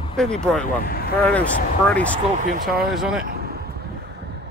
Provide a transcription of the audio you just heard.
Really bright one. Pirelli Scorpion tyres on it.